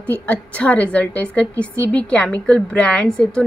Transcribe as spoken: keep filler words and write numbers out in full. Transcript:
ही अच्छा रिजल्ट है इसका, किसी भी केमिकल ब्रांड से तो।